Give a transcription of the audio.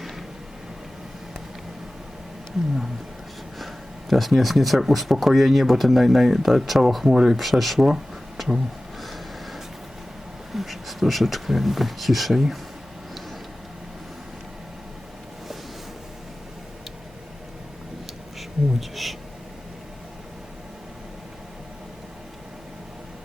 No. Teraz jest nieco uspokojenie, bo czoło chmury przeszło. Czoło. Już jest troszeczkę jakby ciszej. Już młodzież.